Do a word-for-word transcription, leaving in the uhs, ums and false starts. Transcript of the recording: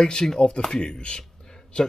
Rating of the fuse. So